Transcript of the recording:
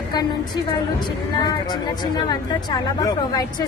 ఇక్కడ నుంచి వాళ్ళు చిన్న చిన్న చిన్నవంతా చాలా బాగా ప్రొవైడ్.